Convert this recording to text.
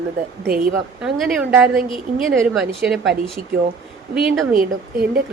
ദൈവം അങ്ങനെ ഉണ്ടായിരുന്നെങ്കിൽ ഇങ്ങനെ ഒരു മനുഷ്യനെ പരീക്ഷിക്കുമോ? വീണ്ടും വീണ്ടും എന്റെ.